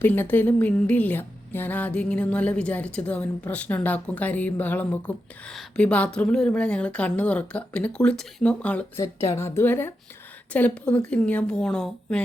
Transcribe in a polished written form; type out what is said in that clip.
പിന്നത്തേലും മിണ്ടില്ല. ഞാൻ ആദ്യം ഇങ്ങനെയൊന്നുമല്ല വിചാരിച്ചത്, അവൻ പ്രശ്നം ഉണ്ടാക്കും, കരയും, ബഹളം വെക്കും. അപ്പോൾ ഈ ബാത്റൂമിൽ വരുമ്പോഴാണ് ഞങ്ങൾ കണ്ണ് തുറക്കുക. പിന്നെ കുളിച്ച് കഴിയുമ്പം ആൾ സെറ്റാണ്. അതുവരെ ചിലപ്പോൾ ഒന്ന് ഞാൻ പോകണോ?